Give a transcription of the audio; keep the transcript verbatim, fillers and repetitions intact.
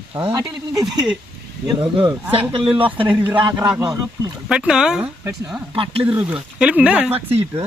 అటు వెళ్ళిపోయింది. రఘు, శంకర్ నీళ్ళు వస్తున్నాయి ఇవి రాక రాక. పెట్టినా? పెట్టినా? పట్టలేదు రఘు. వెళ్ళిపోయిందా? సీట్.